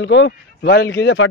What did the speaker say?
को वायरल कीजिए।